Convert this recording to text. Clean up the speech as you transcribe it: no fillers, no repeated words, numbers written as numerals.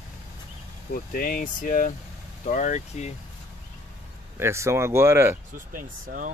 Potência, torque. São agora suspensão.